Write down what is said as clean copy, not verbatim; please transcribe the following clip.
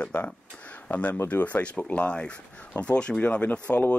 At that, and then we'll do a Facebook Live. Unfortunately, we don't have enough followers.